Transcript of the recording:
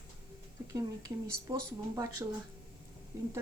Таким якимось способом бачила в інтернеті.